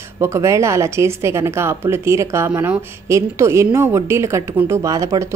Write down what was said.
ఒకవేళ అలా చేస్తే కనుక అప్పులు తీరక మనం ఎన్నో వడ్డీలు కట్టుకుంటూ బాధపడుతూ.